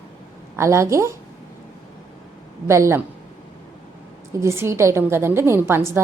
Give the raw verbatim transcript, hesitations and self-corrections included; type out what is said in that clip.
అలాగే బెల్లం. ఇది స్వీట్ ఐటెం కదండి, నేను పంచదార.